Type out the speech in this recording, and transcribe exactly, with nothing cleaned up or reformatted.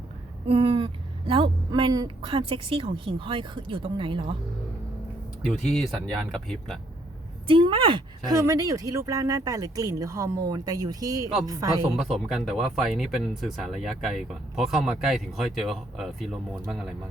อืม แล้วมันความเซ็กซี่ของหิ่งห้อยคืออยู่ตรงไหนเหรอ อยู่ที่สัญญาณกระพริบน่ะ จริงป่ะ ใช่ คือไม่ได้อยู่ที่รูปร่างหน้าตาหรือกลิ่นหรือฮอร์โมน แต่อยู่ที่ ก็ ไฟ ผสมผสมกันแต่ว่าไฟนี่เป็นสื่อสารระยะไกลก่อนพอเข้ามาใกล้ถึงค่อยเจอเอ่อฟีโรโมนบ้างอะไรบ้าง